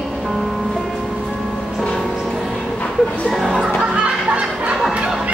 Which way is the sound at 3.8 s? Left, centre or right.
Right.